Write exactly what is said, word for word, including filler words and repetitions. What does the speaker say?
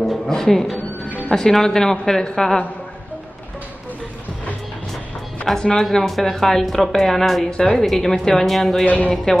Sí. Así no le tenemos que dejar... Así no le tenemos que dejar el trope a nadie, ¿sabes? De que yo me esté bañando y alguien esté